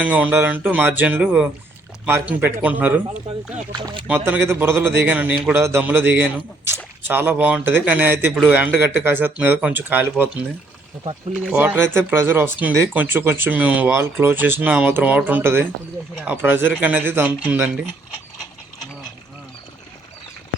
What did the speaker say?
ఉండాలంటూ మార్జిన్లు marking పెట్టుకుంటున్నారు. మొత్తానికైతే బురదలో దిగాను, నేను కూడా దమ్ములో దిగాను. చాలా బాగుంటుంది. కానీ అయితే ఇప్పుడు ఎండ గట్టి కాసేస్తుంది కదా, కొంచెం కాలిపోతుంది. వాటర్ అయితే ప్రెజర్ వస్తుంది కొంచెం కొంచెం. మేము వాల్ క్లోజ్ చేసినా ఆ మాత్రం వాటర్ ఉంటుంది. ఆ ప్రెజర్కి అనేది తంతుందండి.